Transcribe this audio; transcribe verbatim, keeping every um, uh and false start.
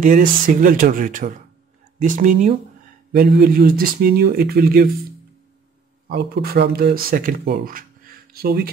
There is signal generator. This menu, when we will use this menu, it will give output from the second port. So we